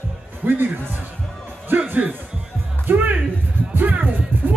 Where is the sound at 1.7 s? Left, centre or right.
Right.